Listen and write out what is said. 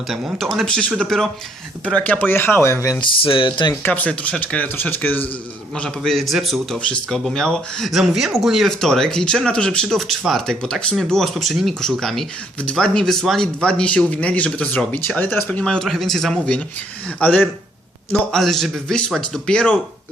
Temu, to one przyszły dopiero jak ja pojechałem, więc ten Cupsell troszeczkę, można powiedzieć, zepsuł to wszystko, bo miało. Zamówiłem ogólnie we wtorek, liczyłem na to, że przyjdą w czwartek, bo tak w sumie było z poprzednimi koszulkami. W 2 dni wysłali, 2 dni się uwinęli, żeby to zrobić, ale teraz pewnie mają trochę więcej zamówień, ale no, ale żeby wysłać dopiero.